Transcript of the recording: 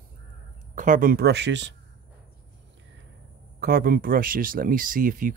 Carbon brushes. Carbon brushes. Let me see if you